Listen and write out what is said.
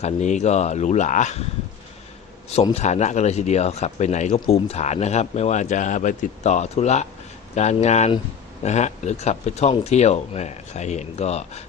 คันนี้ก็หรูหรา สมฐานะกันเลยทีเดียวขับไปไหนก็ภูมิฐานนะครับ ไม่ว่าจะไปติดต่อธุระการงานนะฮะหรือขับไปท่องเที่ยวแหมใครเห็นก็